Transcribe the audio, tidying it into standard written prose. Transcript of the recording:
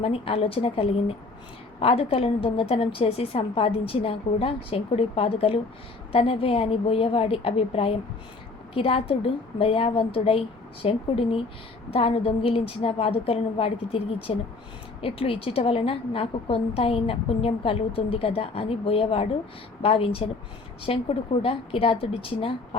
అని ఆలోచన కలిగింది. పాదుకలను దొంగతనం చేసి సంపాదించినా కూడా శంఖుడి పాదుకలు తనవే అని బోయవాడి అభిప్రాయం. కిరాతుడు దయావంతుడై శంఖుడిని తాను దొంగిలించిన పాదుకలను వాడికి తిరిగి ఇచ్చెను. ఇట్లు ఇచ్చుట వలన నాకు కొంతైన పుణ్యం కలుగుతుంది కదా అని బోయవాడు భావించెను. శంఖుడు కూడా కిరాతుడిచ్చిన.